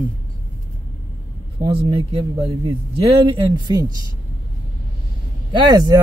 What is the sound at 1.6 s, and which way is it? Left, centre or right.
Speech, right.